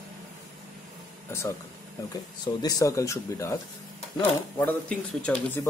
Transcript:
A circle. Okay, so this circle should be dark. Now what are the things which are visible?